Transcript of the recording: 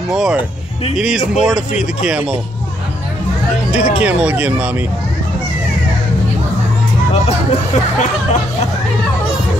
More. He needs more to feed the camel. Do the camel again, mommy.